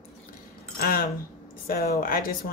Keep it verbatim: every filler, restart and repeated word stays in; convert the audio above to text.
Um, so I just want